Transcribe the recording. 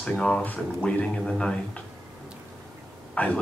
Off and waiting in the night. I